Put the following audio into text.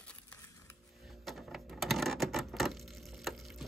(no speech)